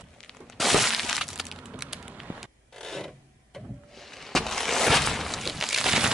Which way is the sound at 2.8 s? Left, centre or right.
Centre.